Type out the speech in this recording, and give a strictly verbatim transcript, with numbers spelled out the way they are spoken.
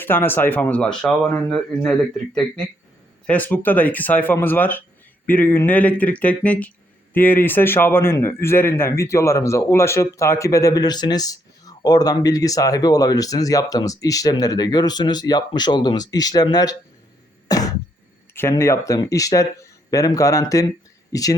İki tane sayfamız var. Şaban Ünlü, Ünlü Elektrik Teknik. Facebook'ta da iki sayfamız var. Biri Ünlü Elektrik Teknik, diğeri ise Şaban Ünlü. Üzerinden videolarımıza ulaşıp takip edebilirsiniz. Oradan bilgi sahibi olabilirsiniz. Yaptığımız işlemleri de görürsünüz. Yapmış olduğumuz işlemler, kendi yaptığım işler benim garantim için.